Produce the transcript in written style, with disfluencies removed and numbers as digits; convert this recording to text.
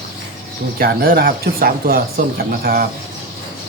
ทุกจานเด้อนะครับ ชุด3ตัวส้นกันนะครับ